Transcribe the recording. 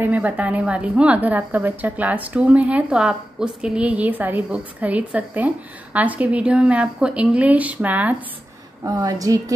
में बताने वाली हूँ। अगर आपका बच्चा क्लास 2 में है तो आप उसके लिए ये सारी बुक्स खरीद सकते हैं। आज के वीडियो में मैं आपको English, maths, GK।